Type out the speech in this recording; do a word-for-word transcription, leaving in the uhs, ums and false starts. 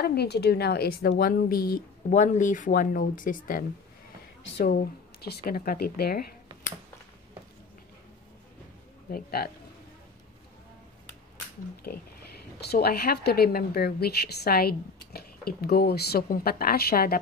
What I'm going to do now is the one leaf, one leaf, one node system. So just gonna cut it there, like that. Okay. So I have to remember which side it goes. So kung pataas siya,